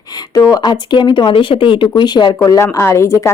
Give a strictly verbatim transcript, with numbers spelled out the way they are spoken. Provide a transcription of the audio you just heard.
তো আজকে আমি তোমাদের সাথে এইটুকুই শেয়ার করলাম। আর এই যে।